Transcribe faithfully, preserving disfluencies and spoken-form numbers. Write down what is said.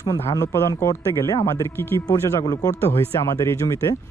মণ ধান উৎপাদন করতে গেলে আমাদের কি কি পরিচর্যাগুলো করতে হয়েছে আমাদের এই জমিতে।